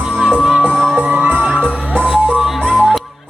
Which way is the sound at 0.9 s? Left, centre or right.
Right.